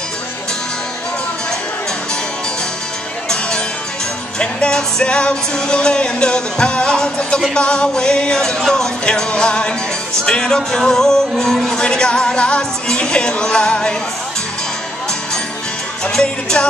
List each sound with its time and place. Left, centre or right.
3.3 s music: centre
16.1 s music: centre